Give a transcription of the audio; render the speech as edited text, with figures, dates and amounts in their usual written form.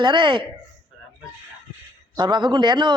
রে তোর বাপে কোন এনো?